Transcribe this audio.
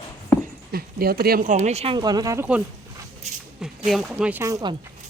อ่ะเดี๋ยวเตรียมของให้ช่างก่อนนะคะทุกคน อ่ะเตรียมของให้ช่างก่อน